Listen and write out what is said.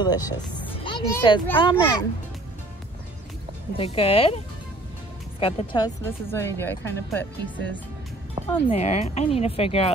Delicious. He says, amen. Is it good? It's got the toast. This is what I do. I kind of put pieces on there. I need to figure out.